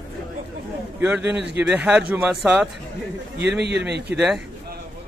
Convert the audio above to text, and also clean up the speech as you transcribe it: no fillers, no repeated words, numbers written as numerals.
Gördüğünüz gibi her cuma saat 20.22'de.